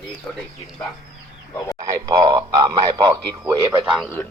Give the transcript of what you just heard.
นี้เขาได้กินบ้าง ก็ว่าให้พ่อไม่ให้พ่อคิดหวยไปทางอื่น